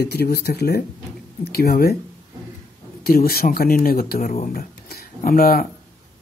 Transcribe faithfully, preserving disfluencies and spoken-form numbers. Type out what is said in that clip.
ত্রিভুজ থাকলে কিভাবে ত্রিভুজ সংখ্যা নির্ণয় করতে পারবো আমরা আমরা।